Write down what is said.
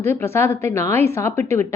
பிரசாதத்தை நாய் சாப்பிட்டு விட்டால்.